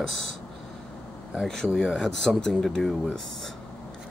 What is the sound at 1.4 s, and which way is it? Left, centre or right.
A man's voice, centre.